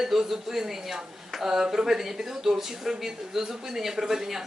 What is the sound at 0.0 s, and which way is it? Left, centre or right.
Speech, centre.